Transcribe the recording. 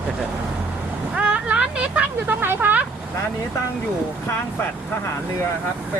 ร้านนี้ตั้งอยู่ตรงไหนคะ ร้านนี้ตั้งอยู่ข้างแฟลตทหารเรือครับ